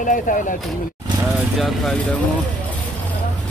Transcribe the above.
እዚህ አካባቢ ደግሞ።